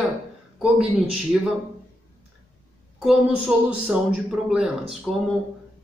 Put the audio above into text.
Cognitiva como solução de problemas, como